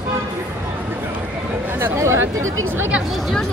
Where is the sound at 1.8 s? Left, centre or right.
Right.